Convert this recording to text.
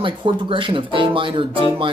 My chord progression of A minor, D minor,